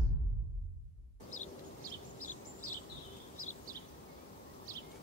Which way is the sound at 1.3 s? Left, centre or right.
Left.